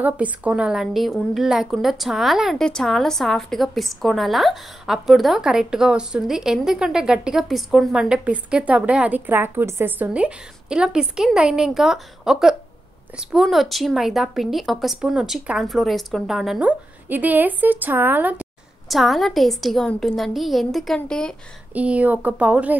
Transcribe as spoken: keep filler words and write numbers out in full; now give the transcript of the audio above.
పిసుకోనాలండి, ఉండలు లేకుండా చాలా అంటే చాలా సాఫ్ట్గా పిసుకోనాలా, అప్పుడుదా కరెక్ట్గా వస్తుంది. ఎందుకంటే గట్టిగా పిసుకుంటామంటే పిసికేటప్పుడే అది క్రాక్ విడిసేస్తుంది. ఇలా పిసికింది అయినాక ఒక స్పూన్ వచ్చి మైదా పిండి, ఒక స్పూన్ వచ్చి కార్న్ఫ్లోర్ వేసుకుంటాను. ఇది వేస్తే చాలా చాలా టేస్టీగా ఉంటుందండి. ఎందుకంటే ఈ ఒక పౌడర్.